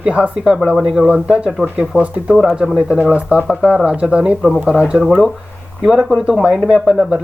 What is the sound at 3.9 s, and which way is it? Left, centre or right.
Speech, centre.